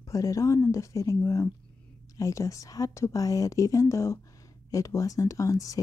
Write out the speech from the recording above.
Put it on in the fitting room. I just had to buy it even though it wasn't on sale.